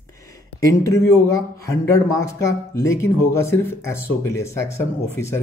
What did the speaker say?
Interview होगा 100 marks का, लेकिन होगा सिर्फ एसओ के लिए, सेक्शन ऑफिसर।